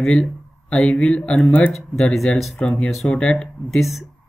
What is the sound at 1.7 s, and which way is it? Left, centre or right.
Speech, centre.